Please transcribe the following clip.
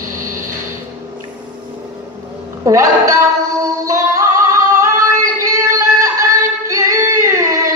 وتالله لأكيدن.